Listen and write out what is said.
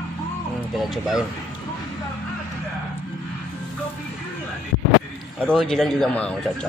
Kita cobain. Aduh, Jidan juga mau cocok.